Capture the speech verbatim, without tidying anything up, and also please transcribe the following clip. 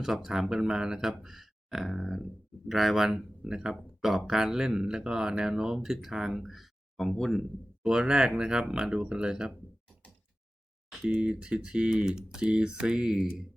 สอบถามกันมานะครับ รายวันนะครับกรอบการเล่นแล้วก็แนวโน้มทิศทาง ของหุ้นตัวแรกนะครับ มาดูกันเลยครับ พี ที ที จี ซี